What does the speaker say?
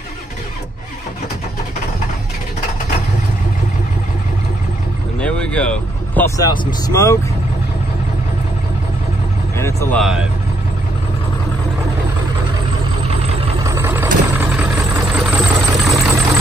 And there we go. Puffs out some smoke, and it's alive.